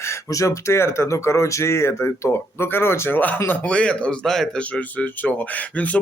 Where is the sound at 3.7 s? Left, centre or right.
Centre.